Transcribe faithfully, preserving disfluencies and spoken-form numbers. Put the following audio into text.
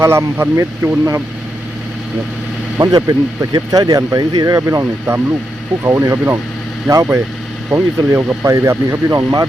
ลัมพันเมตรจูนนะครับ เนี่ย มันจะเป็นตะเข็บชายแดนไปจังซี่นะครับพี่น้องนี่ตามลูกภูเขานี่ครับพี่น้องยาวไปของอิสราเอลกับไปแบบนี้ครับพี่น้องมา